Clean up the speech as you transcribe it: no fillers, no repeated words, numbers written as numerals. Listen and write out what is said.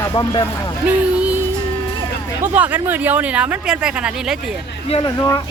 บอมแบมค่ะ มีบ่บอกกันมือเดียวนี่นะมันเปลี่ยนไปขนาดนี้เลยติ เยี่ยละเนาะ